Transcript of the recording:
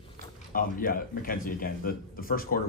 Yeah, Mackenzie, again, the first quarter.